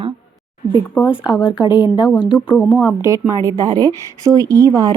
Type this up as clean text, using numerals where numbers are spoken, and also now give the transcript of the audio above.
Big boss ಅವರ ಕಡೆಯಿಂದ ಒಂದು ಪ್ರೋಮೋ ಅಪ್ಡೇಟ್ ಮಾಡಿದ್ದಾರೆ. ಸೊ ಈ ವಾರ.